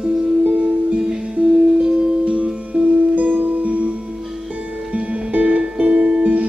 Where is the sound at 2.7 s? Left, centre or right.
Right.